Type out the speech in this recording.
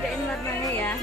Bedain warnanya ya.